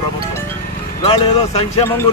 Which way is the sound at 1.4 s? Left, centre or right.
Centre.